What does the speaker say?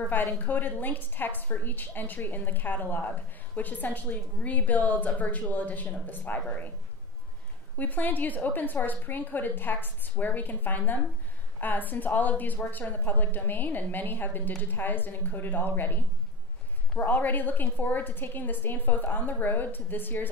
Provide encoded linked text for each entry in the catalog, which essentially rebuilds a virtual edition of this library. We plan to use open source pre-encoded texts where we can find them, since all of these works are in the public domain and many have been digitized and encoded already. We're already looking forward to taking the Stainforth on the road to this year's